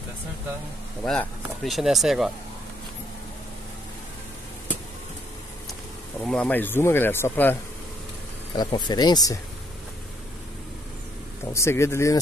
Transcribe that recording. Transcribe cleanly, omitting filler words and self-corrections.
Acertar, né? Então vai lá, capricha nessa aí agora. Então vamos lá mais uma, galera, só pra aquela conferência. Então o segredo ali.